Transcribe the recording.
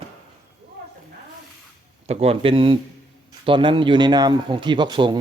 แต่ก่อนเป็น ตอนนั้นอยู่ในนามของที่พักสงฆ์